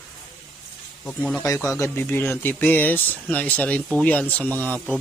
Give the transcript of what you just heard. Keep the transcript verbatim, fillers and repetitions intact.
Huwag muna kayo kaagad bibili ng T P S na isa rin po yan sa mga problema.